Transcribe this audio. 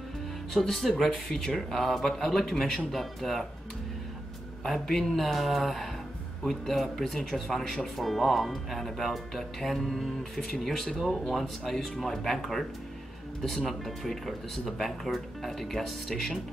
So this is a great feature, but I'd like to mention that I've been with President's Choice Financial for long, and about 10-15 years ago, once I used my bank card. This is not the credit card, this is the bank card at a gas station.